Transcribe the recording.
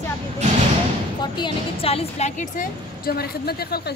आप ये देख सकते हैं 40 यानी कि 40 ब्लैंकेट्स है जो हमारे खिदमत खल्क।